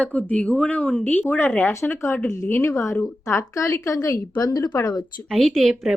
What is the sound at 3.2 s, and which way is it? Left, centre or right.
Speech, left.